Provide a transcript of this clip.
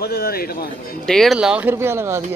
1.5 लाख रुपया लगा दिया।